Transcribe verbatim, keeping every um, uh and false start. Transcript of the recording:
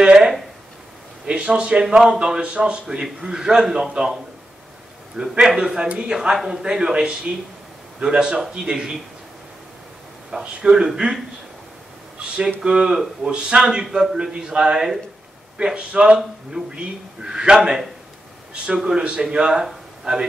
Essentiellement dans le sens que les plus jeunes l'entendent, le père de famille racontait le récit de la sortie d'Égypte. Parce que le but, c'est que au sein du peuple d'Israël, personne n'oublie jamais ce que le Seigneur avait.